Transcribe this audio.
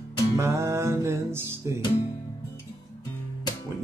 Mind and state. When